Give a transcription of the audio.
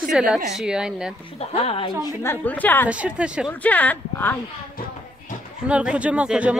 Güzel açıyor aynen. Şu da ay şunlar Gülcan. Taşır taşır. Gülcan. Ay. Bunlar kocaman kocaman.